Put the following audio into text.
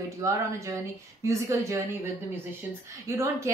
You are on a journey, musical journey with the musicians. You don't care.